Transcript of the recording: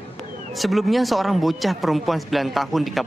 Sebelumnya, seorang bocah perempuan 9 tahun di